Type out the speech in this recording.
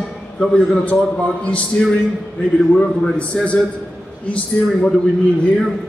Then we are going to talk about eSteering. Maybe the word already says it. eSteering, what do we mean here?